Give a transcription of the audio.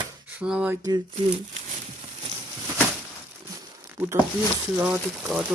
Sınava girdim. Burada bir sürü adet.